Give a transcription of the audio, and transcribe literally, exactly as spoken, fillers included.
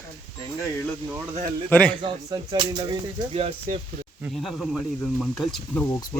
ಹೆಂಗ ಇಳಿದ್ ನೋಡ್ದೆ ಅಲ್ಲಿ. ಬನ್ನಿ. Sanchari Naveen, we are safe. ಏನಾದ್ರು ಮಾಡಿ ಇದೊಂದು ಮೊಣಕಾಲು ಚಿಪ್ಪನ ಹೋಗ್ಸ್ಬಿಟ್ಟು.